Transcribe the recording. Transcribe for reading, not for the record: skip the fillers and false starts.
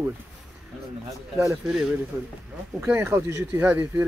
لا لا، ferré وين ferré. وكاين خوتي GT هذه ferré.